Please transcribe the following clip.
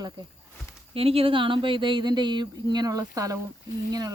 എനിക്കിത് കാണുമ്പോൾ ഇതിന്റെ ഈ ഇങ്ങനെയുള്ള സ്ഥലവും ഇങ്ങനെയുള്ള.